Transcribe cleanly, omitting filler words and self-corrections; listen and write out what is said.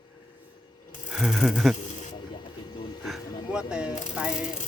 มัวแต่ไป